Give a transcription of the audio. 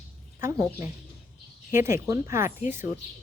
ทั้งหกเนี่ยเฮ็ดให้คนพลาดที่สุด